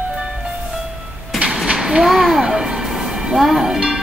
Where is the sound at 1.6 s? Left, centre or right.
Centre.